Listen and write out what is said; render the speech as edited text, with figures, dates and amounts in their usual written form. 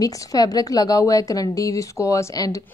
Mix fabric लगा हुआ है, करंडी, विस्कोस एंड।